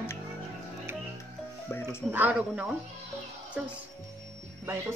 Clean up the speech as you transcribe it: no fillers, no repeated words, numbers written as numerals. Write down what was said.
Virus mo. Araw ko na oh. Sus. Virus.